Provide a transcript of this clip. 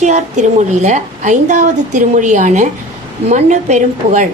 திருமொழியில ஐந்தாவது திருமொழியான மண்ணு பெரும் புகழ்.